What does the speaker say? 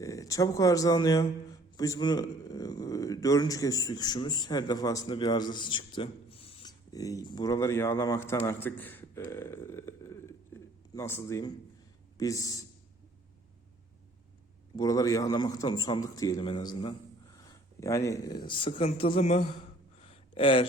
Çabuk arızalanıyor. Biz bunu dördüncü kez söküşümüz. Her defasında bir arızası çıktı. Buraları yağlamaktan artık nasıl diyeyim, biz buraları yağlamaktan usandık diyelim en azından. Yani sıkıntılı mı? Eğer